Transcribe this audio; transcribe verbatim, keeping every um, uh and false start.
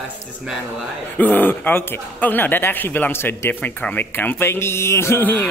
Fastest man alive. Ooh, okay. Oh no, that actually belongs to a different comic company.